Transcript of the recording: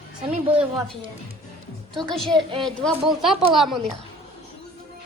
Самі були в афії. Тільки ще два болта поламаних.